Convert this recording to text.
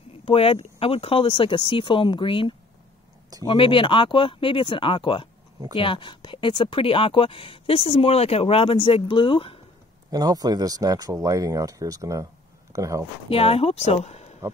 Boy, I would call this like a seafoam green. Teal. Or maybe an aqua. Maybe it's an aqua. Okay. Yeah, it's a pretty aqua. This is more like a robin's egg blue. And hopefully this natural lighting out here is gonna help. Yeah, I hope so.